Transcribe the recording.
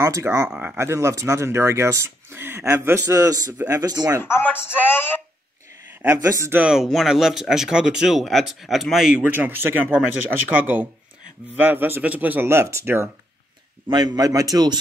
I don't think I didn't left nothing there, I guess. And this is the one. How much day? And this is the one I left at Chicago too, at my original second apartment at Chicago. That's the place I left there. My two.